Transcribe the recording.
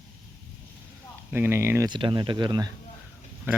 ഇതിങ്ങനെ ഏണി വെച്ചിട്ടാണ് കേട്ടോ കയറുന്നത്.